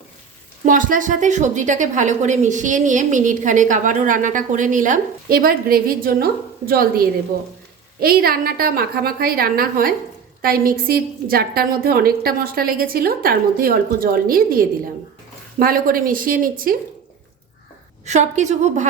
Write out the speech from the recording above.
মশলার সাথে সবজিটাকে ভালো করে মিশিয়ে নিয়ে মিনিট খানেক আবারও রান্নাটা করে নিলাম। এবার গ্রেভির জন্য জল দিয়ে দেব। এই রান্নাটা মাখা মাখাই রান্না হয়, তাই মিক্সির জারটার মধ্যে অনেকটা মশলা লেগেছিল, তার মধ্যেই অল্প জল নিয়ে দিয়ে দিলাম। ভালো করে মিশিয়ে নিচ্ছি। সব কিছু খুব।